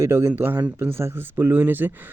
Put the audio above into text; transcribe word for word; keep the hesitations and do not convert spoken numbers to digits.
এটাও কিন্তু hundred percent successful win হয়েছে।